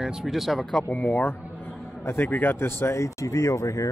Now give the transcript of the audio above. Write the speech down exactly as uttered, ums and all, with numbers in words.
We just have a couple more. I think we got this uh, A T V over here.